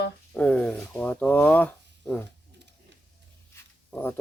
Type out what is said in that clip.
เออ ขอต่อ เออ ขอต